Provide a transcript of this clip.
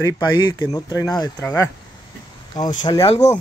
Tripa ahí que no trae nada de tragar. Vamos a echarle algo.